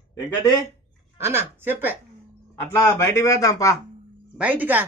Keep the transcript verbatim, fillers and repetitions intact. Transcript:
వెంకటి అన్న చెప్పే. అట్లా బయటికి వేద్దాం పా. బయటికా?